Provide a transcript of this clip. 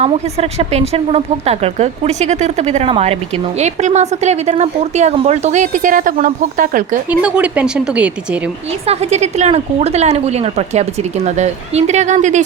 സാമൂഹ്യ സുരക്ഷ പെൻഷൻ ഗുണഭോക്താക്കൾക്ക് കുടിശ്ശിക തീർത്ത് വിതരണം ആരംഭിക്കുന്നു. ഏപ്രിൽ മാസത്തിലെ വിതരണം പൂർത്തിയാകുമ്പോൾ തുക എത്തിച്ചേരാത്ത ഗുണഭോക്താക്കൾക്ക് ഇന്നുകൂടി പെൻഷൻ തുക എത്തിച്ചേരും. ഈ സാഹചര്യത്തിലാണ് കൂടുതൽ ആനുകൂല്യങ്ങൾ പ്രഖ്യാപിച്ചിരിക്കുന്നത്. ഇന്ദിരാഗാന്ധി.